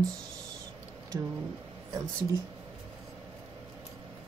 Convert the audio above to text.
To LCD.